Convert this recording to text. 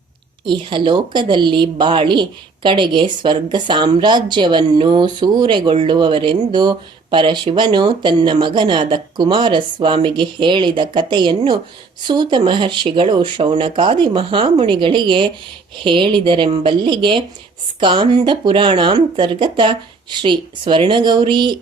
ಇಹಲೋಕದಲ್ಲಿ ಬಾಳಿ ಕಡೆಗೆ ಸ್ವರ್ಗ ಸಾಮ್ರಾಜ್ಯವನ್ನು ಸೂರೆಗೊಳ್ಳುವವರೆಂದು ಪರಶಿವನು ತನ್ನ ಮಗನಾದ ಕುಮಾರಸ್ವಾಮಿಗೆ ಹೇಳಿದ ಕಥೆಯನ್ನು ಸೂತ ಮಹರ್ಷಿಗಳು ಶೌನಕಾದಿ ಮಹಾಮುನಿಗಳಿಗೆ ಹೇಳಿದರೆಂಬಲ್ಲಿಗೆ ಸ್ಕಾಂದ ಪುರಾಣಾಂತರ್ಗತ ಶ್ರೀ ಸ್ವರ್ಣಗೌರಿ.